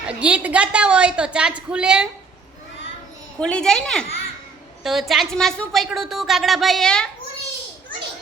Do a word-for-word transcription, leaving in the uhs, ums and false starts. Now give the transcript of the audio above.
ગીત ગાતા હોય તો ચાંચ ખુલે? ખુલી જાય ને? તો ચાંચમાં શું પકડ્યું તું કાગડાભાઈએ?